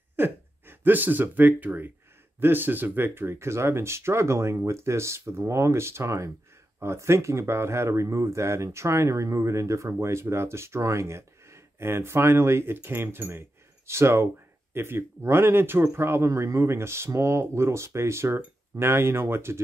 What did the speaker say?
This is a victory. This is a victory because I've been struggling with this for the longest time, thinking about how to remove that and trying to remove it in different ways without destroying it. And finally, it came to me. So if you're running into a problem removing a small little spacer, now you know what to do.